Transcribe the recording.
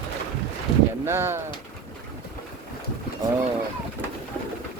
Yan na. Oh.